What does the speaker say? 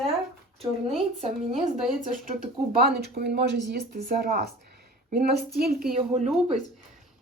Чорниця, мені здається, що таку баночку він може з'їсти за раз. Він настільки його любить.